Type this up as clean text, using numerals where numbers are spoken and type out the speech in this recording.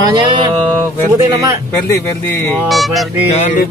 Namanya? Sebutin nama. Ferdi. Oh, Ferdi. Jangan lupa.